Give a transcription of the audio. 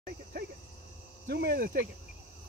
Take it, take it. Zoom in and take it.